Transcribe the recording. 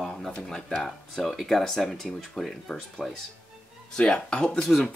Nothing like that. So it got a 17, which put it in first place. So yeah, I hope this was